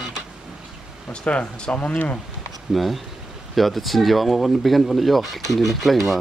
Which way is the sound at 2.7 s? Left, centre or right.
Centre.